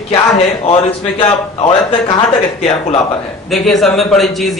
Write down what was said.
क्या है और इसमें क्या औरत का कहाँ तक इख्तियार खुला पर है? देखिए, सब में बड़ी चीज।